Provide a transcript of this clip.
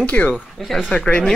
Thank you. Okay. That's a great news.